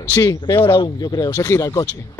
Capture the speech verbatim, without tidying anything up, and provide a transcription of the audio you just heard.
Sí, peor aún, yo creo, se gira el coche.